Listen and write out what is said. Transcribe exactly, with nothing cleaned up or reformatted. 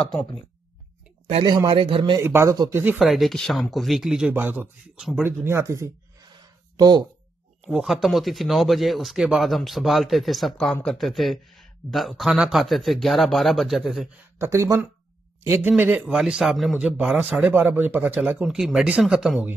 हूँ अपनी। पहले हमारे घर में इबादत होती थी फ्राइडे की शाम को, वीकली जो इबादत होती थी उसमें बड़ी दुनिया आती थी, तो वो खत्म होती थी नौ बजे। उसके बाद हम संभालते थे, सब काम करते थे, खाना खाते थे, ग्यारह बारह बज जाते थे तकरीबन। एक दिन मेरे वालिद साहब ने मुझे बारह साढ़े बारह बजे पता चला कि उनकी मेडिसिन खत्म हो गई।